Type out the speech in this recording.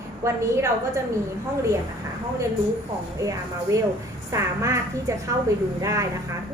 วันนี้เราก็จะมีห้องเรียนนะคะ ห้องเรียนรู้ของ AR Marvel สามารถที่จะเข้าไปดูได้นะคะ